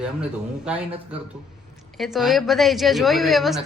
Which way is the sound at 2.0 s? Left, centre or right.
Centre.